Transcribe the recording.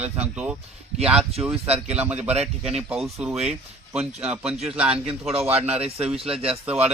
सांगतो की आज 24 तारखेला म्हणजे बऱ्याच ठिकाणी पाऊस सुरू आहे. 25ला आणखीन थोडा वाढणार आहे, 26ला जास्त वाढ.